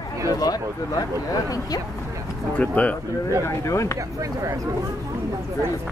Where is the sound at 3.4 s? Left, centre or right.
Left.